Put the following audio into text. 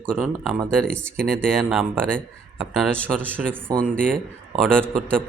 করুন। আমাদের স্ক্রিনে দেয়া নাম্বারে আপনারা সরাসরি ফোন দিয়ে অর্ডার করতে।